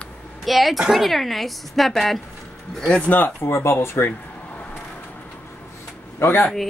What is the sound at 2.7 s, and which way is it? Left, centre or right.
Speech, centre.